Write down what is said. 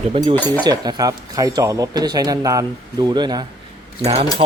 W Series 7นะครับ ใครจอดรถไม่ได้ใช้นานๆ ดูด้วยนะ น้ำเข้า